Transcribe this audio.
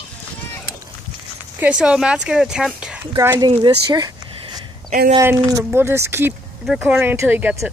Okay, so Matt's gonna attempt grinding this here, and then we'll just keep recording until he gets it.